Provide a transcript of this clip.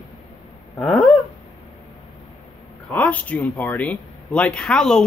Huh? Costume party? Like Halloween?